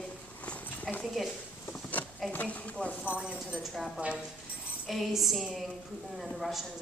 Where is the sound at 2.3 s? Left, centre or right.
Left.